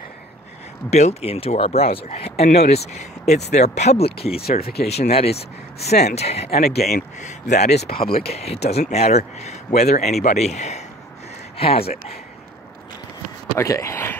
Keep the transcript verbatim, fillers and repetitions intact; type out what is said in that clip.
built into our browser. And notice it's their public key certification that is sent. And again, that is public. It doesn't matter whether anybody has it. Okay.